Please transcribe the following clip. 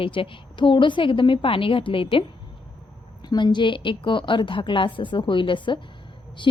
घ्यायचं आहे. थोडंसं एकदम मी पाणी घातलं इथे, म्हणजे एक अर्धा ग्लास असं होईल असं.